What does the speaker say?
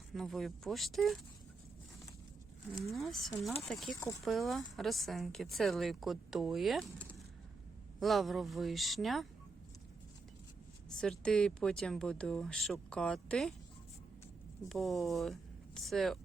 Новою поштою. Ось вона такі купила рослинки. Це лейкотоє, лавровишня. Сорти потім буду шукати, бо це